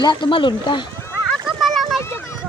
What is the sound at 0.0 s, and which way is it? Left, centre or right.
Speech, left.